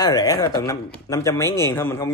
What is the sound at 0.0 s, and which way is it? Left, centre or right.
A man's voice, centre.